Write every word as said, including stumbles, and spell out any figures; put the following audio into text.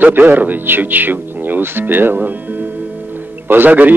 Кто первый чуть-чуть не успела. По загривку.